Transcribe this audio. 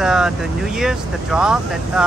The New Year's, the draw that.